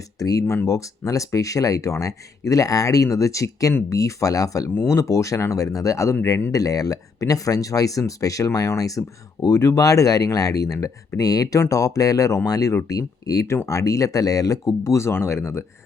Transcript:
3 in 1 box നല്ല special ഐറ്റമാണ്. ഇതിൽ ആഡ് ചെയ്യുന്നത് chicken beef falafel 3 പോർഷനാണ് വരുന്നത്, അതും 2 ലെയറിൽ. പിന്നെ ഫ്രഞ്ച് ഫ്രൈസും സ്പെഷ്യൽ മയോണൈസും ഒരുപാട് കാര്യങ്ങൾ ആഡ് ചെയ്യുന്നുണ്ട്. പിന്നെ ഏറ്റവും ടോപ്പ് ലെയറിൽ റൊമാലി റൊട്ടിയും ഏറ്റവും അടിയിലത്തെ ലെയറിൽ കുബൂസുമാണ് വരുന്നത്.